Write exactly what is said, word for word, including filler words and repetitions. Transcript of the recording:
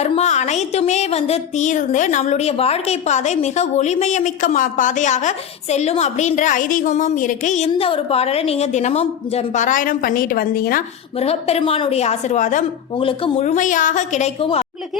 கர்மா அனைத்துமே வந்து தீர்ந்து நம்மளுடைய வாழ்க்கை பாதை மிக ஒளிமயமிக்க மா பாதையாக செல்லும் அப்படின்ற ஐதீகமும் இருக்குது. இந்த ஒரு பாடலை நீங்கள் தினமும் பாராயணம் பண்ணிட்டு வந்தீங்கன்னா முருகப்பெருமானுடைய ஆசிர்வாதம் உங்களுக்கு முழுமையாக கிடைக்கும். உங்களுக்கு.